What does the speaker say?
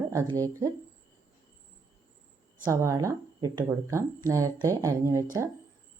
അതിലേക്ക് സവാള ഇട്ട് കൊടുക്കാം. നേരത്തെ അരിഞ്ഞു വെച്ച